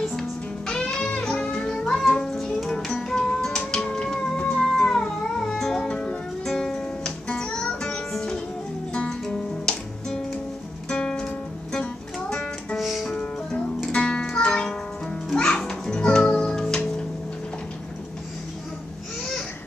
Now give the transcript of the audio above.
And let to go. Mommy. Go. Park. Basketball.